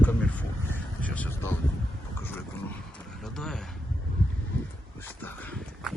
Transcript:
Комільфо. Зараз я здалеку покажу, як воно виглядає. Ось так.